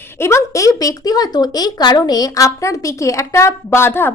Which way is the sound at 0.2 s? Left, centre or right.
Left.